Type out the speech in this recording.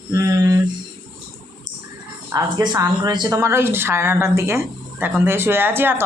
আজকে স্নান করেছি তোমার ওই 9:30টার দিকে, তখন থেকে শুয়ে আছি। আর।